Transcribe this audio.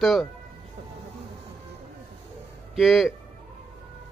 कि।